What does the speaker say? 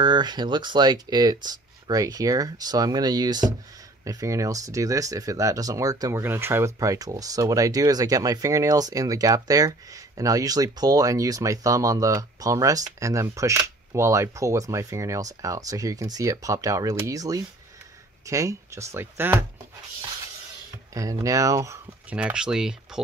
It looks like it's right here. So I'm going to use my fingernails to do this. If that doesn't work, then we're going to try with Prytools. So what I do is I get my fingernails in the gap there, and I'll usually pull and use my thumb on the palm rest and then push while I pull with my fingernails out. So here you can see it popped out really easily. Okay, just like that. And now we can actually pull